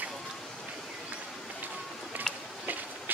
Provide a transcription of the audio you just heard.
(no speech)